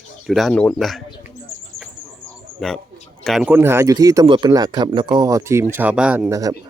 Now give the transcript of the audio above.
อยู่ด้านโน้นนะ การค้นหาอยู่ที่ตำรวจเป็นหลักครับ แล้วก็ทีมชาวบ้านนะครับ